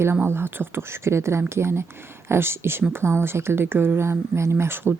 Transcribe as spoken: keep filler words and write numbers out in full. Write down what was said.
Allaha çox-çox şükür edirəm ki, yəni hər işimi planlı şəkildə görürəm, yəni məşğul.